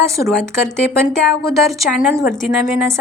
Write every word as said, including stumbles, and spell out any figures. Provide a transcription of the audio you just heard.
सुरुवात करते, पण त्या अगोदर चॅनलवरती नवीन असाल.